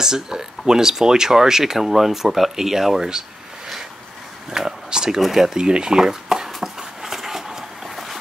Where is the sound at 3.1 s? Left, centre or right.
Centre.